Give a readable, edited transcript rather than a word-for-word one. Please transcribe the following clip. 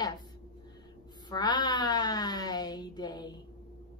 F. Friday.